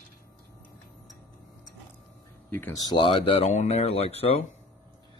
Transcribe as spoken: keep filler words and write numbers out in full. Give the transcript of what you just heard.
You can slide that on there like so.